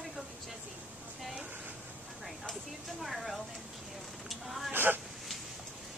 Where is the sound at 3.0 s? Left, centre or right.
Centre.